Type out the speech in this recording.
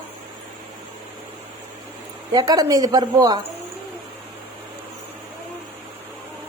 ఎక్కడ మీది పరుపు?